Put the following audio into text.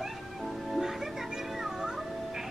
まだ食べるの？